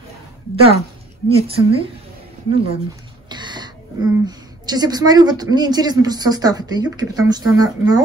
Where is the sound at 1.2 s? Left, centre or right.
Centre.